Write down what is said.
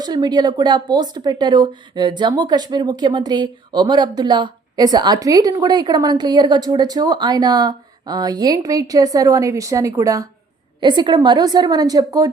Social మీడియాలో కూడా post పెట్టారు జమ్మూ కాశ్మీర్ ముఖ్యమంత్రి ఒమర్ అబ్దుల్లా. ఆ ట్వీట్ను కూడా ఇక్కడ మనం క్లియర్గా చూడొచ్చు. ఆయన ఏం ట్వీట్ చేశారు అనే విషయాన్ని కూడా. ఇక్కడ మరోసారి మనం చెప్పుకోవచ్చు.